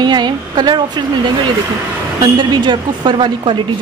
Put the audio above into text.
नहीं आए हैं, कलर ऑप्शंस मिल जाएंगे। और ये देखिए अंदर भी जो आपको फर वाली क्वालिटी।